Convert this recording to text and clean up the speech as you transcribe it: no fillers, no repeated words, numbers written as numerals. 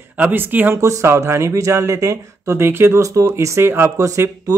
अब इसकी हम कुछ सावधानी भी जान लेते हैं। तो देखिए दोस्तों, इसे आपको सिर्फ